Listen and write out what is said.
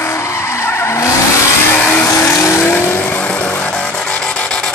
(no speech)